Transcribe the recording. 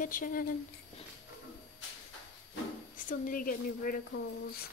Kitchen. Still need to get new verticals.